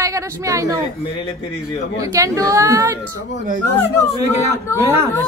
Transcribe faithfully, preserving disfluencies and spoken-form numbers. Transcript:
Rashmi, I know. मेरे लिए फिर इजी हो गया। You can do it. गया गया।